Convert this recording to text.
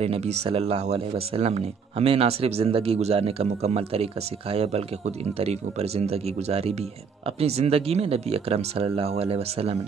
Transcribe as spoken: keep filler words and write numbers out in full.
नबी सल्लल्लाहु अलैहि वसल्लम ने हमें ना सिर्फ ज़िंदगी गुजारने का मुकम्मल तरीका सिखाया, बल्कि ख़ुद इन तरीक़ों पर ज़िंदगी गुजारी भी है। अपनी ज़िंदगी में नबी अकरम सल्लल्लाहु अलैहि वसल्लम।